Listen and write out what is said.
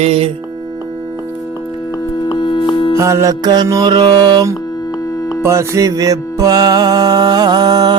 அலக்கனுரோம் பசி வெப்பா.